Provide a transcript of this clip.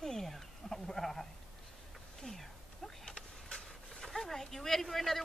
There. All right. There. Okay. All right. You ready for another